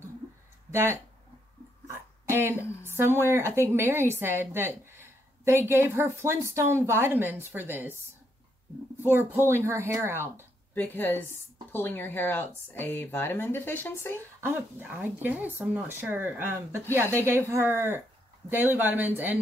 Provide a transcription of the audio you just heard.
That, and somewhere, I think Mary said that they gave her Flintstone vitamins for this, for pulling her hair out. Because pulling your hair out's a vitamin deficiency? I guess. I'm not sure. But yeah, they gave her daily vitamins and